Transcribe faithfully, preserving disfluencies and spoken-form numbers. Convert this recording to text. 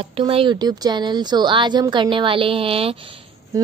To my YouTube channel. So आज हम करने वाले हैं।